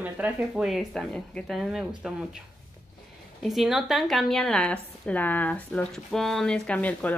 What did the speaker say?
Me traje fue esta, miren, que también me gustó mucho. Y si notan, cambian los chupones, cambia el color.